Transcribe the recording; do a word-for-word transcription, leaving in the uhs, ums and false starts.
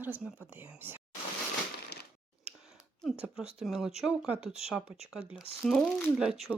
Зараз ми подивимося. Ну, це просто мілочовка, тут шапочка для сну, для чоловіка.